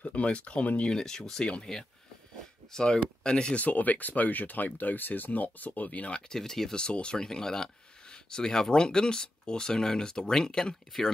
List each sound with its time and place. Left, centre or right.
0.0 s speech: left
0.8 s speech: centre
1.4 s speech: left
2.7 s speech: left
3.5 s speech: left
6.2 s speech: centre
6.8 s speech: left